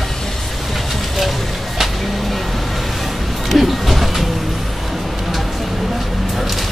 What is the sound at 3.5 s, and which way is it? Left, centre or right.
Vehicle, centre.